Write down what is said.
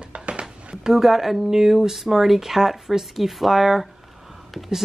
Boo got a new SmartyKat Frisky Flyer. This